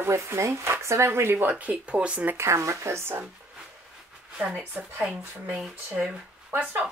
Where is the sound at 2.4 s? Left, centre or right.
Right.